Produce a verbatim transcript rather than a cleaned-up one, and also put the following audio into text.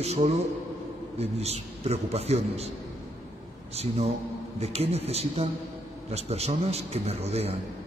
Solo de mis preocupaciones, sino de qué necesitan las personas que me rodean.